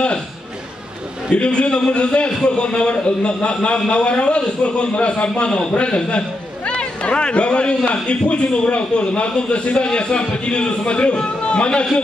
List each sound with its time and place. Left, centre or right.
1.3 s a man's voice: left